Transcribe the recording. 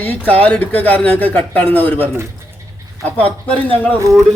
ഈ ചാലെടുക്കുക കാരണം ഞങ്ങൾക്ക് കട്ടാണെന്ന് അവർ പറഞ്ഞത്. അപ്പോൾ അത്രയും ഞങ്ങളെ റോഡിൽ.